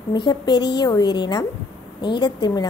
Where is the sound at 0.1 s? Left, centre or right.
Centre.